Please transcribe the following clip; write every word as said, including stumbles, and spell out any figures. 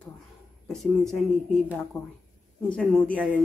Kasi minsan iiba ko. Minsan moody ayaw.